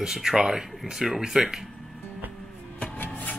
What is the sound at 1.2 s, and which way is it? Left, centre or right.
Speech, right.